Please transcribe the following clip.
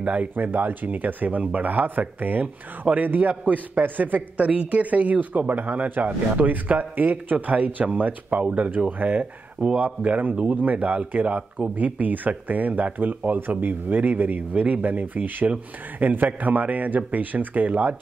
Diet में दालचीनी का सेवन बढ़ा सकते हैं। और यदि आप कोई स्पेसिफिक तरीके से ही उसको बढ़ाना चाहते हैं तो इसका 1/4 चम्मच पाउडर जो है वो आप गर्म दूध में डाल के रात को भी पी सकते हैं। That will also be very very very beneficial. In fact हमारे यहाँ जब पेशेंट्स के इलाज